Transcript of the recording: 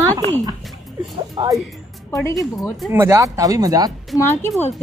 माँ की। आई। पड़ेगी बहुत। मजाक था भी, मजाक। माँ की बोलते।